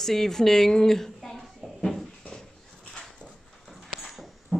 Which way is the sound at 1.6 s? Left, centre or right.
Centre.